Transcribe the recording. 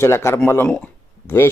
కర్మలను.